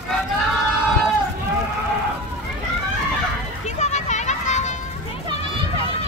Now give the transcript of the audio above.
기사가 잘 갔다.